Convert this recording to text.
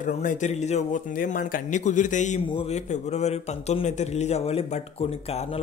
2 అయితే రిలీజ్ అవబోతుంది. మనకు అన్ని కుదిరితే ఈ మూవీ ఫిబ్రవరి 19 అయితే రిలీజ్ అవ్వాలి. బట్ కొన్ని కారణాల